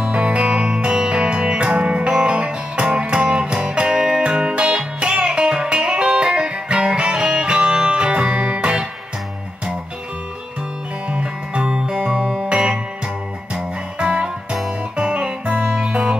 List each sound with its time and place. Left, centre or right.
0.0 s music: right
11.1 s music: right